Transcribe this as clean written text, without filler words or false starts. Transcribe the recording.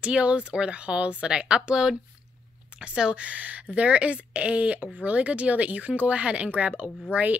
Deals or the hauls that I upload. So there is a really good deal that you can go ahead and grab right